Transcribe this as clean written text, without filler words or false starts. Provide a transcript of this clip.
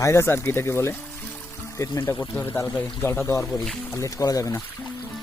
Virus আর কি এটাকে বলে। ট্রিটমেন্টটা করতে হবে তাড়াতাড়ি, জলটা দেওয়ার পরই, আর লেট করা যাবে না।